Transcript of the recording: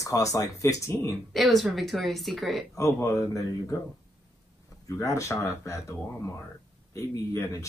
Cost like 15. It was from Victoria's Secret. Oh, well, then there you go. You gotta shop up at the Walmart. They be in the